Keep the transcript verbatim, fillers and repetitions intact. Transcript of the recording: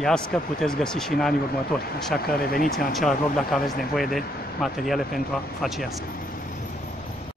Iască puteți găsi și în anii următori, așa că reveniți în același loc dacă aveți nevoie de materiale pentru a face iască.